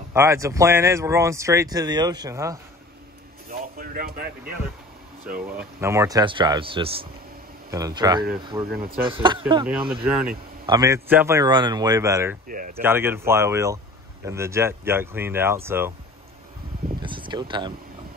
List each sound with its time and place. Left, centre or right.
0.1 s speech: centre
3.4 s a sound: right
5.6 s speech: centre
8.6 s speech: right
9.0 s speech: centre
10.0 s speech: centre
12.4 s speech: right
12.8 s speech: centre
17.0 s speech: centre